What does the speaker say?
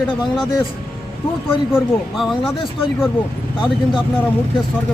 এটা বাংলাদেশ 2 তৈরি করব বা বাংলাদেশ তৈরি করব, তাহলে কিন্তু আপনারা মূর্খের স্বর্গে।